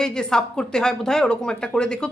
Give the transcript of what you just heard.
যে সাফ করতে হয় বোধহয়, ওরকম একটা করে দেখো।